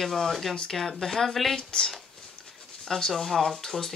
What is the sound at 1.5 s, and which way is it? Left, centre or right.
Speech, left.